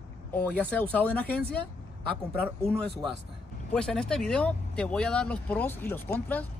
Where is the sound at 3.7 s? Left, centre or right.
Centre.